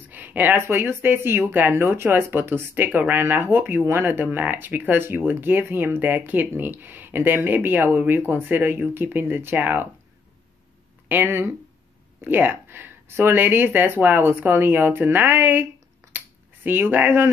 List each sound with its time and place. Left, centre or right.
0.0 s speech: right
11.1 s speech: right
16.1 s finger snapping: right
16.6 s speech: right